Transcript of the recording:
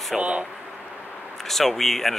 Filled up. So we ended